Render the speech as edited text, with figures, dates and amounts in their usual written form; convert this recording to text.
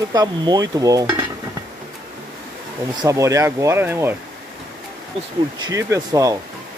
Tá muito bom. Vamos saborear agora, né, amor? Vamos curtir, pessoal.